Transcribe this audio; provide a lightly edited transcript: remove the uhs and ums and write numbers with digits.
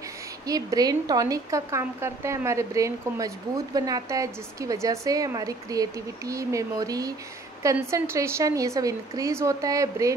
ये brain tonic का काम करता है, हमारे ब्रेन को मजबूत बनाता है, जिसकी वजह से हमारी creativity, memory, concentration ये सब इंक्रीज़ होता है। ब्रेन।